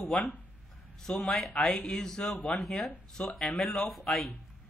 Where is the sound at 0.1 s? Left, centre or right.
Centre.